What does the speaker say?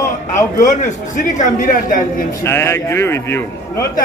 I'll be honest, sinikambira than I agree with you. Not.